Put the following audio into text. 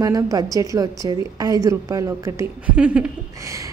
మన బడ్జెట్లో వచ్చేది 5 రూపాయలు ఒకటి.